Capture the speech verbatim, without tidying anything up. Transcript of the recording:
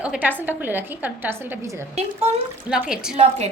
ওকে, টার্সেলটা খুলে রাখি, কারণ টার্সেলটা ভিজে যাবে। সিম্পল লকেট। লকেট।